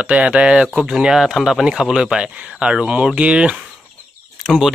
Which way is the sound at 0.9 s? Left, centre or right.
Centre.